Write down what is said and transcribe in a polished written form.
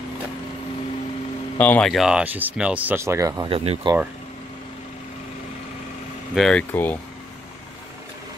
Oh my gosh, it smells such like a new car. Very cool.